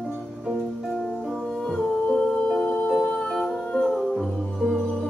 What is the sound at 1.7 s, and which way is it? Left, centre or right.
Music, centre.